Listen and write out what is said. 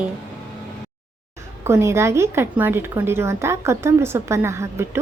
ಕೊನೆಯದಾಗಿ ಕಟ್ ಮಾಡಿಟ್ಕೊಂಡಿರುವಂಥ ಕೊತ್ತಂಬರಿ ಸೊಪ್ಪನ್ನು ಹಾಕಿಬಿಟ್ಟು.